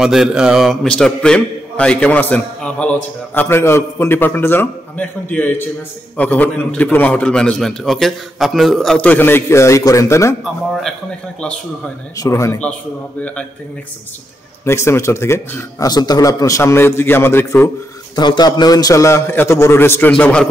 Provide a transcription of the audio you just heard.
আমাদের মিস্টার প্রেম ভাই, কেমন আছেন? ভালো আছি ভাইয়া। আপনার কোন ডিপার্টমেন্টে জানো? আমি এখন DIHMS। Okay, diploma hotel management. Okay, আপনি তো এখানে ই করেন, তাই না? আমার এখন এখানে ক্লাস শুরু হয় নাই। শুরু হয়নি। ক্লাস শুরু হবে I think next semester থেকে। নেক্সট সেমিস্টার থেকে। আসুন তাহলে আপনার সামনের দিকে আমাদের একটু, তাহলে তো আপনিও ইনশাল্লাহ এত বড় রেস্টুরেন্ট ব্যবহার।